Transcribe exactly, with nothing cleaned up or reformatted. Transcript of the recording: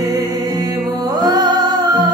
वो।